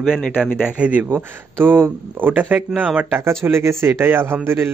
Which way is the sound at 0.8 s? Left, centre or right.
Right.